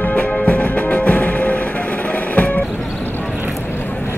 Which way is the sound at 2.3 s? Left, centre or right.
Left.